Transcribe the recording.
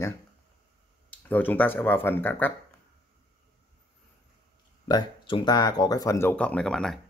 Nhé. Rồi chúng ta sẽ vào phần CapCut. Đây, chúng ta có cái phần dấu cộng này các bạn này.